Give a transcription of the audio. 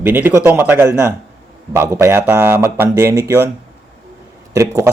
Binili ko to matagal na. Bago pa yata mag-pandemic yon. Trip ko.